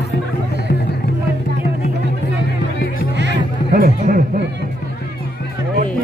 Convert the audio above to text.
Hello, hello.